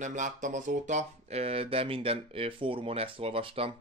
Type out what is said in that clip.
Nem láttam azóta, de minden fórumon ezt olvastam.